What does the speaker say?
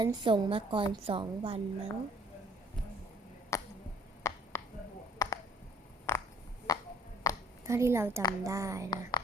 มันส่งมาก่อน2 วันมั้ง เท่าที่เราจำได้นะ